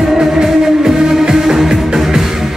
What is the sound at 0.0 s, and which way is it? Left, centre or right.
Music, centre.